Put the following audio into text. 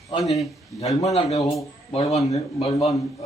અને ધર્મના ગ્રહો બળવાન બળવાન.